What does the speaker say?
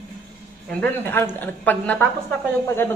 And then, pag natapos na kayong mag ano.